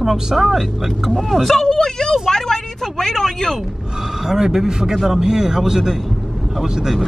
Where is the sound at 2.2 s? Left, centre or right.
Centre.